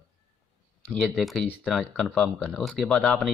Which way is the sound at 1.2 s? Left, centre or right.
Centre.